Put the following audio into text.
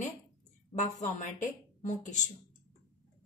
બાફવા માટે મૂકીશું.